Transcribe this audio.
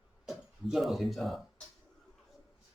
운전하는 거 재밌잖아.